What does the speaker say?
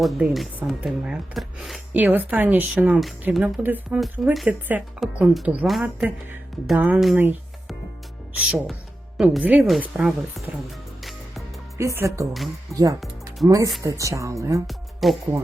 1 см. І останнє, що нам потрібно буде з вами зробити, це окантувати даний шов. Ну, з лівої і з правої сторони. Після того, як ми стачали по